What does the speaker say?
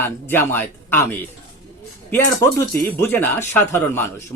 জামায়াত আমির। Peer পদ্ধতি বুঝে না সাধারণ মানুষ।